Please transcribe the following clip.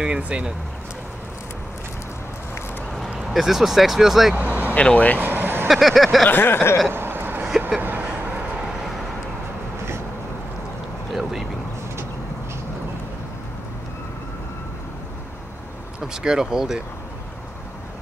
Gonna say nothing. Is this what sex feels like? In a way. They're leaving. I'm scared to hold it.